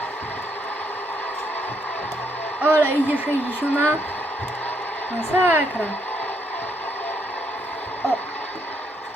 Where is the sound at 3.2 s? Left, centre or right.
Left.